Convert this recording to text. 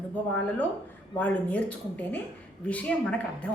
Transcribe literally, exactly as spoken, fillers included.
అనుభవాలలో వాళ్ళు నేర్చుకుంటేనే విషయం మనకు అర్థం.